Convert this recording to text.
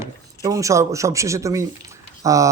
এবং সবশেষে তুমি